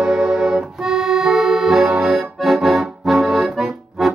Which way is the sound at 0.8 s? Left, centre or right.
Centre.